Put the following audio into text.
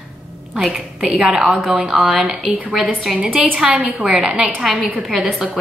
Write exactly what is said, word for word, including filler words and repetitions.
Like that you got it all going on. You could wear this during the daytime, you could wear it at nighttime, you could pair this look with